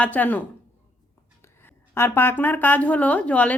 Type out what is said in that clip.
বাঁচানো। আর পাখনার কাজ হলো জলের।